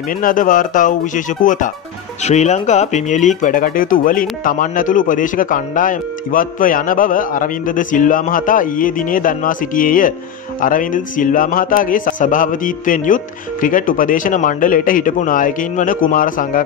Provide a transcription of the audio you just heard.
මෙන්න අද වාර්තා වූ විශේෂ පුවතක්. ශ්‍රී ලංකා ප්‍රීමියර් ලීග් වැඩ කටයුතු වලින් තමන් ඇතුළු උපදේශක කණ්ඩායම ඉවත්ව යන බව අරවින්ද ද සිල්වා මහතා ඊයේ දිනේ දන්වා සිටියේය. අරවින්ද ද සිල්වා මහතාගේ සභාපතිත්වයෙන් යුත් ක්‍රිකට් උපදේශන මණ්ඩලයට හිටපු නායකයින් වන කුමාර.